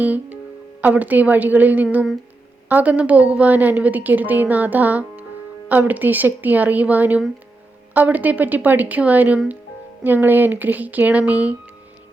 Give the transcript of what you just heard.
അവിടുത്തെ വഴികളിൽ നിന്നും അകന്നു പോകുവാൻ അനുവദിക്കരുതേ നാഥ. അവിടുത്തെ ശക്തി അറിയുവാനും അവിടുത്തെ പറ്റി പഠിക്കുവാനും ഞങ്ങളെ അനുഗ്രഹിക്കണമേ.